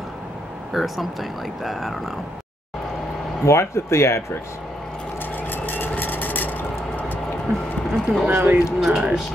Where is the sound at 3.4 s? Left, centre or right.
Left.